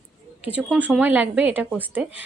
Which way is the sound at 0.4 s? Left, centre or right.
Centre.